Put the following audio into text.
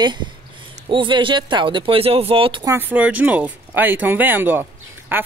O vegetal. Depois eu volto com a flor de novo. Aí, estão vendo, ó? A